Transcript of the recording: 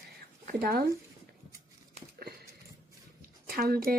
그 다음 잠재.